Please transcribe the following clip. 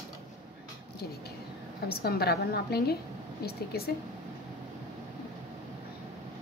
ये देखिए, अब इसको हम बराबर नाप लेंगे इस तरीके से।